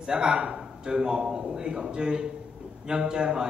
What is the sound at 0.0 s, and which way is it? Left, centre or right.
A man's voice, centre.